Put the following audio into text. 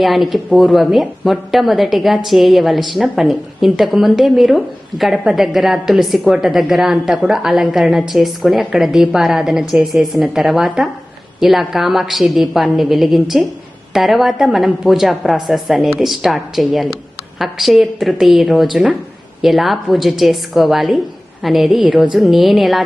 సమయానికి పూర్వమే మొట్టమొదటిగా చేయవలసిన పని. ఇంతకు ముందే మీరు గడప దగ్గర, తులసి కోట దగ్గర అంతా కూడా అలంకరణ చేసుకుని అక్కడ దీపారాధన చేసేసిన తర్వాత ఇలా కామాక్షి దీపాన్ని వెలిగించి తర్వాత మనం పూజా ప్రాసెస్ అనేది స్టార్ట్ చేయాలి. అక్షయ తృతీయ రోజున ఎలా పూజ చేసుకోవాలి అనేది ఈరోజు నేను ఎలా